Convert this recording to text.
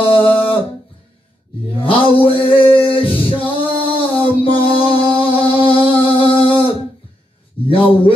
Yahweh Shammah, Yahweh.